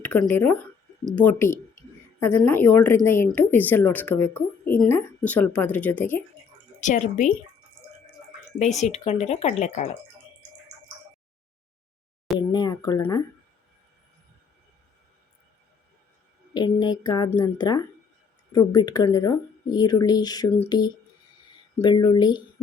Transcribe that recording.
ಇಟ್ಕೊಂಡಿರೋ ಬೋಟಿ ಅದನ್ನು 7ರಿಂದ 8 ವಿಸಲ್ ಹೊಡ್ಸ್ಕೋಬೇಕು. ಇನ್ನು ಸ್ವಲ್ಪ ಅದ್ರ ಜೊತೆಗೆ ಚರ್ಬಿ, ಬೇಯಿಸಿಟ್ಕೊಂಡಿರೋ ಕಡಲೆಕಾಳು. ಎಣ್ಣೆ ಹಾಕ್ಕೊಳ್ಳೋಣ. ಎಣ್ಣೆ ಕಾದ ನಂತರ ರುಬ್ಬಿಟ್ಕೊಂಡಿರೋ ಈರುಳ್ಳಿ, ಶುಂಠಿ, ಬೆಳ್ಳುಳ್ಳಿ.